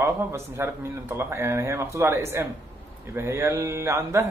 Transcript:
بس مش عارف مين اللي مطلعها، يعني هي محطوطة على SM، يبقى هي اللي عندها.